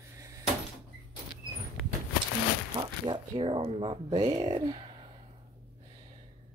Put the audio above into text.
Pop you up here on my bed.